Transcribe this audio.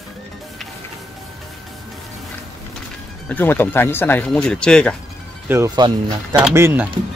Nói chung là tổng thành chiếc xe này không có gì để chê cả. Từ phần cabin này.